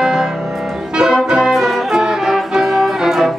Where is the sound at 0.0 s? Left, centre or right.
Centre.